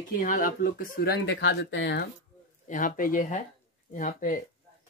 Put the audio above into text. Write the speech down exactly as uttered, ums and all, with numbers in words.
देखिए यहाँ आप लोग को सुरंग दिखा देते हैं हम। यहाँ पे ये है, यहाँ पे।